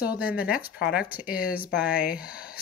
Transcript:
So then the next product is by